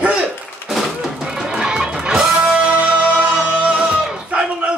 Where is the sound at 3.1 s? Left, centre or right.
Right.